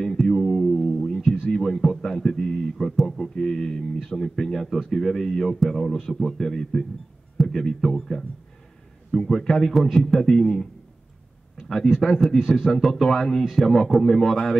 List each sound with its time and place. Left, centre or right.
0.2 s music: centre
1.2 s a sound: centre
1.5 s a sound: centre
3.0 s a sound: centre
3.3 s speech: centre
9.8 s speech: centre
12.0 s speech: centre
12.4 s speech: centre
12.8 s speech: centre